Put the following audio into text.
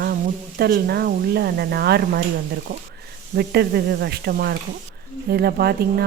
முத்தல்னா உள்ளே அந்த நார் மாதிரி வந்திருக்கும், வெட்டுறதுக்கு கஷ்டமாக இருக்கும். இதில் பார்த்திங்கன்னா.